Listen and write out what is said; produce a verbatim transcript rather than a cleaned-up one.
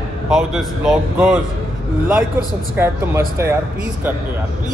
How this vlog goes. Like और subscribe तो मस्त है यार, प्लीज कर दो यार, प्लीज।